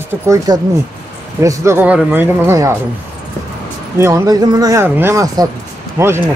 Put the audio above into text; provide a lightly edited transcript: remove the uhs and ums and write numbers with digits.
Isto koji kad mi, ja se dogovorimo, idemo na Jarun. I onda idemo na Jarun, nema sad, možemo.